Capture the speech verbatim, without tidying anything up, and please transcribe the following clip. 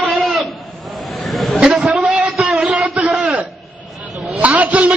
இந்த சமுதாயத்தை வழிநடத்துகிற ஆற்றல்.